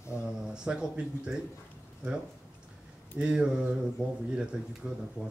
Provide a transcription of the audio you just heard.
à 50 000 bouteilles heure. Et bon, vous voyez la taille du code, hein, pour un